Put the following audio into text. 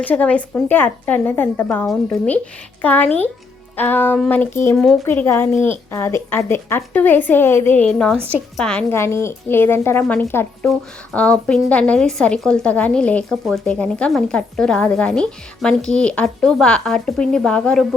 పలచగా వేసుకుంటే అట్టు అన్నది అంత బాగుంటుంది. కానీ మనకి మూకిడి కానీ అదే అట్టు వేసేది non stick pan కానీ లేదంటారా మనకి అట్టు పిండి అనేది సరికొలత కానీ లేకపోతే కనుక మనకి అట్టు రాదు. కానీ మనకి అట్టు పిండి బాగా.